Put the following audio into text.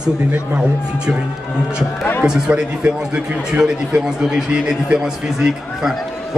Des Nègres Marrons featuring Ninja. Que ce soit les différences de culture, les différences d'origine, les différences physiques, enfin.